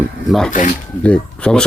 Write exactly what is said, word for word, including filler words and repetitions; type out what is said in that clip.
เนาะ ผม เลขสอง